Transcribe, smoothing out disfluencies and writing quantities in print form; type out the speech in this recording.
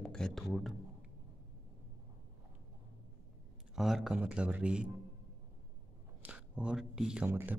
Cathode, are का मतलब रे और टी का मतलब।